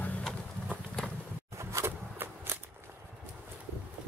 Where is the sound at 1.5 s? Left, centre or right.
Right.